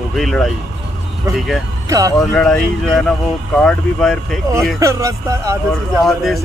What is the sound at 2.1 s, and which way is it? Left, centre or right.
Speech, centre.